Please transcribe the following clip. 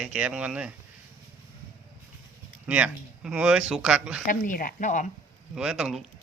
แกะมันก่อนเลย เนี่ยเว้ยสุกคัก ซ้ำนี่ล่ะเนาะอ๋อม เว้ยต้อง